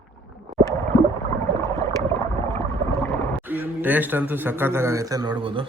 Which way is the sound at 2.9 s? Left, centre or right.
Centre.